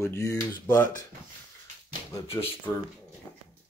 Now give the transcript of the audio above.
Would use, but just for